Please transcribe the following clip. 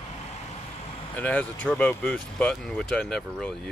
And it has a turbo boost button, which I never really